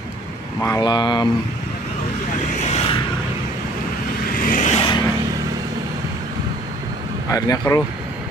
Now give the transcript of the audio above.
Malam. Airnya keruh.